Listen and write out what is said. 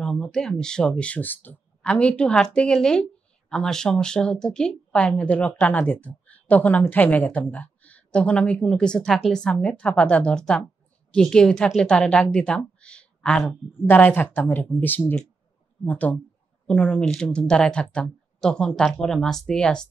রহমতে আমি সবই সুস্থ। আমি একটু হাঁটতে গেলেই আমার সমস্যা হতো কি, পায়ের মধ্যে রক টানা দিত, তখন আমি থাইমে গেতাম গা। তখন আমি কোনো কিছু থাকলে সামনে থাপাদা ধরতাম, কি কেউ থাকলে তারে ডাক দিতাম, আর দাঁড়ায় থাকতাম এরকম 20 মিনিট মতন, 15 মিনিটের মতন দাঁড়ায় থাকতাম। তখন তারপরে আস্তে আস্তে।